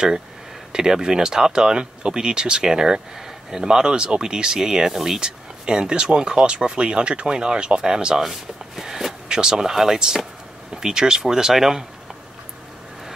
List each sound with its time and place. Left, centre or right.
0.7 s speech: centre